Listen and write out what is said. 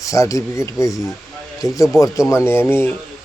Certificate পেয়েছি, কিন্তু বর্তমানে আমি।